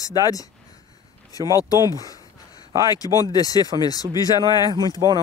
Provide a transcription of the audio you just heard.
Cidade, filmar o tombo. Ai, que bom de descer, família. Subir já não é muito bom, não.